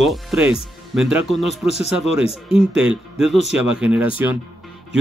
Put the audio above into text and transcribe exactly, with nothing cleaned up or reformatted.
Go tres vendrá con los procesadores Intel de doceava generación.